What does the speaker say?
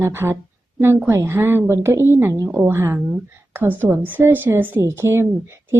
ภัทรนั่งไขว่ห้างบนเก้าอี้หนังอย่างโอหัง เขาสวมเสื้อเชิ้ตสีเข้มที่